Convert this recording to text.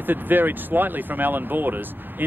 Method varied slightly from Allan Border's in